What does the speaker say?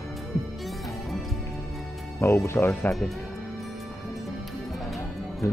Maubos sa oras natin.